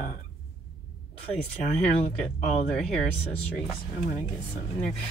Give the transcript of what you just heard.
Place down here and look at all their hair accessories. I'm gonna get something there.